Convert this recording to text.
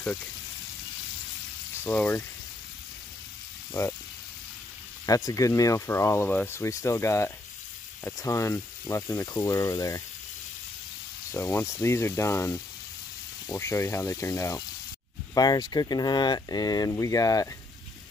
Cook slower, but that's a good meal for all of us. We still got a ton left in the cooler over there. So once these are done, we'll show you how they turned out. Fire's cooking hot, and we got